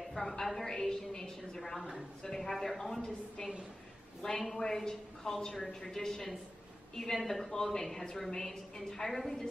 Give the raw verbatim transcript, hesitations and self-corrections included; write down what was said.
From other Asian nations around them. So they have their own distinct language, culture, traditions. Even the clothing has remained entirely.